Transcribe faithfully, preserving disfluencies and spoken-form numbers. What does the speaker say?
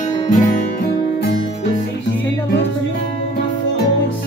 Os sigilos de uma força.